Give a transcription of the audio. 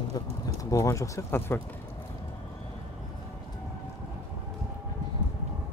Болған жоқ сияқты асфальт.